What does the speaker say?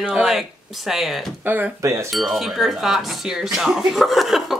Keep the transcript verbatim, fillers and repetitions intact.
Gonna like say it. Okay. But yes, you were all right Keep your on that thoughts to yourself.